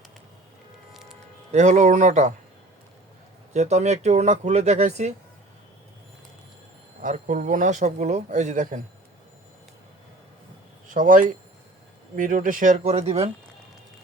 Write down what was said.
এ হলো ওড়নাটা। যেহেতু আমি একটি ওড়না খুলে দেখাইছি, আর খুলবো না সবগুলো। এই যে দেখেন, সবাই ভিডিওটি শেয়ার করে দিবেন।